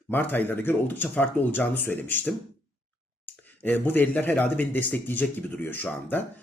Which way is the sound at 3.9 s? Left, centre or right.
Left.